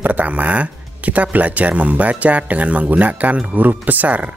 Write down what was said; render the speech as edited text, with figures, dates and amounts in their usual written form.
Pertama, kita belajar membaca dengan menggunakan huruf besar.